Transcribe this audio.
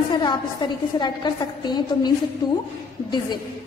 Answer आप इस तरीके से राइट कर सकते हैं, तो मीन्स 2 डिजिट।